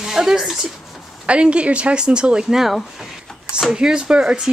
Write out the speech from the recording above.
Oh, there's I didn't get your text until like now. So here's where our